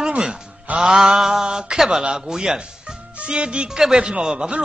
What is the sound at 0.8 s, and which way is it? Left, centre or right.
Speech, centre.